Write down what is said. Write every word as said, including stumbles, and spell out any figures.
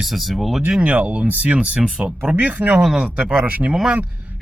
Місяці володіння Loncin сімсот. Пробіг в нього на теперішній момент.